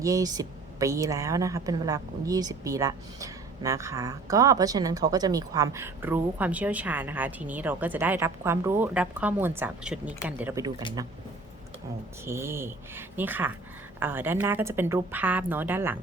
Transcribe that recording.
20 ปีแล้วนะคะ เป็นเวลา 20 ปีละ นะคะก็เพราะฉะนั้นเขาก็จะมีความรู้ความเชี่ยวชาญนะคะ ทีนี้เราก็จะได้รับความรู้รับข้อมูลจากชุดนี้กัน เดี๋ยวเราไปดูกันเนาะ โอเค นี่ค่ะด้านหน้าก็จะเป็นรูปภาพเนาะด้านหลัง